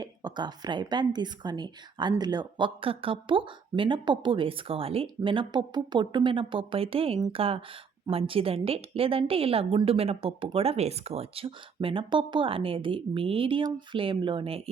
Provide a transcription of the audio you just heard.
ఒక fry pan తీసుకొని అందులో ఒక్క కప్పు మినపప్పు వేసుకోవాలి. మినపప్పు పొట్టు మినపప్పు అయితే ఇంకా మంచిదండి. లేదంటే ఇలా గుండు మినపప్పు కూడా వేసుకోవచ్చు. మినపప్పు అనేది మీడియం ఫ్లేమ్లోనే.